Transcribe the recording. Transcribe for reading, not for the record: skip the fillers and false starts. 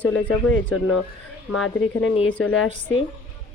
চলে যাব, এজন্য মাদের এখানে নিয়ে চলে আসছি।